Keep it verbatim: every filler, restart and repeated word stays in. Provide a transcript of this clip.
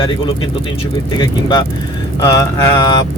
গাড়িগুলো কিন্তু তিনশো ফিট থেকে কিংবা আহ, আহ,